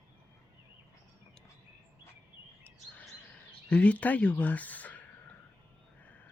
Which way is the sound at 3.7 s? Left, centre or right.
Left.